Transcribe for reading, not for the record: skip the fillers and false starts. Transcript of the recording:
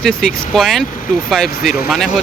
6.250, মানে।